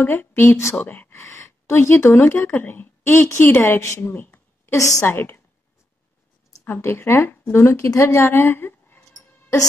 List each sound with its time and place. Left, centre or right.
0.0 s speech: left
0.8 s speech: left
1.1 s speech: left
3.8 s speech: left
4.1 s a sound: left
4.7 s a woman's voice: left
5.0 s a woman's voice: left
6.8 s a woman's voice: left